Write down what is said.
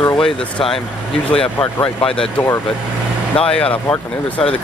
Away this time. Usually I park right by that door, but now I gotta park on the other side of the